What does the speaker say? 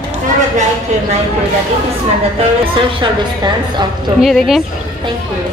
We would like to remind you that it is mandatory social distance of 2 ये देखें। Thank you.